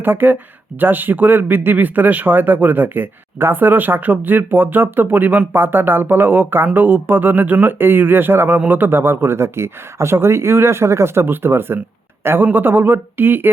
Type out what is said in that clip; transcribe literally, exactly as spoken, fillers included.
থাকে, যা শিকড়ের বৃদ্ধি বিস্তারে সহায়তা করে থাকে। গাছের ও শাকসবজির পর্যাপ্ত পরিমাণ পাতা, ডালপালা ও কাণ্ড উৎপাদনের জন্য এই ইউরিয়া সার আমরা মূলত ব্যবহার করে থাকি। আশা করি ইউরিয়া সারের কাজটা বুঝতে পারছেন। এখন কথা বলবো টি।